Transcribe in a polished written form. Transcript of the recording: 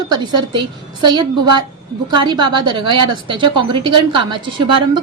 परिसर ते सय्यद बुखारी बाबा दर्गा या रस्त्याच्या काँक्रिटीकरण कामाचे शुभारंभ.